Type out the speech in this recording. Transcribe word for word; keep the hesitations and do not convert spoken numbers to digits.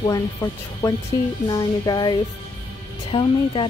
One for twenty-nine, you guys. Tell me that.